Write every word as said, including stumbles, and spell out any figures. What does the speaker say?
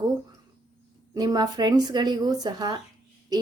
ನಿಮ್ಮ ಫ್ರೆಂಡ್ಸ್ಗಳಿಗೂ ಸಹ.